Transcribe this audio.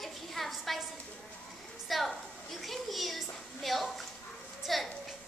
If you have spicy food. So you can use milk to